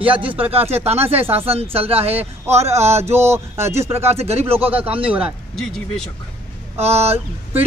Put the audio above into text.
या जिस प्रकार से तानाशाही शासन चल रहा है और जो जिस प्रकार से गरीब लोगों का काम नहीं हो रहा है। जी जी बेशक।